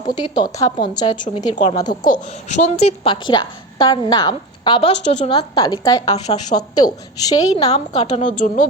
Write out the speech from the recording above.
সভাপতি তথা পঞ্চায়েত সমিতির কর্মাধ্যক্ষ সঞ্জিত পাখিরা তার নাম আবাস যোজনার তালিকায় আসা সত্ত্বেও সেই নাম কাটানোর জন্য।